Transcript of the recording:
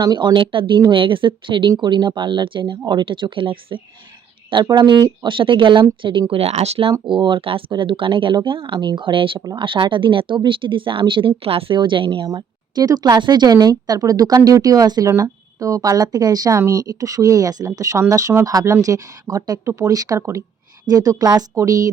আমি অনেকটা দিন হয়ে গেছে থ্রেডিং করি না, পার্লার যাই না, ওর এটা চোখে লাগছে। তারপর আমি ওর সাথে গেলাম, থ্রেডিং করে আসলাম। ও ওর কাজ করে দোকানে গেল গা, আমি ঘরে এসে পড়লাম। আর সারাটা দিন এত বৃষ্টি দিছে, আমি সেদিন ক্লাসেও যাইনি। আমার যেহেতু ক্লাসে যাই নাই, তারপরে দোকান ডিউটিও আসিল না, তো পার্লার থেকে এসে আমি একটু শুয়েই আসলাম। তো সন্ধ্যার সময় ভাবলাম যে ঘরটা একটু পরিষ্কার করি, যেহেতু ক্লাস করি।